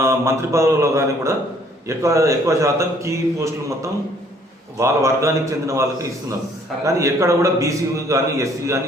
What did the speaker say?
మంత్రి పదవుల్లో కానీ కూడా ఎక్కువ ఎక్కువ శాతం కీ పోస్టులు మొత్తం వాళ్ళ వర్గానికి చెందిన వాళ్ళకి ఇస్తున్నారు. కానీ ఎక్కడ కూడా బీసీ కానీ ఎస్సీ కానీ.